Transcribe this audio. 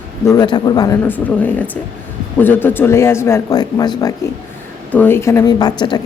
দুর্গা ঠাকুর বানানো শুরু হয়ে গেছে। পুজো তো চলেই আসবে, আর কয়েক মাস বাকি। তো এখানে আমি বাচ্চাটাকে